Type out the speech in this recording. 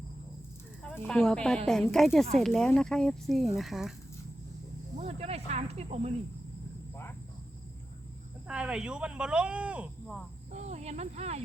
ครัวป้าแตนใกล้จะเสร็จแล้วนะคะ FC นะคะ มือจะได้สามคลิปออกมานี่ มันถ่ายไว้อยู่มันบ่ลง เออเห็นมันถ่าย